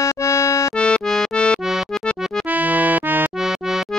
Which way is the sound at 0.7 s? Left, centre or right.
Centre.